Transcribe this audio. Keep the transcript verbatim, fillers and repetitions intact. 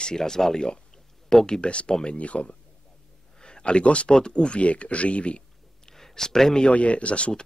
Si razvalio, pogibe spomen njihov. Ali Gospod uvijek živi. Spremio je za sud.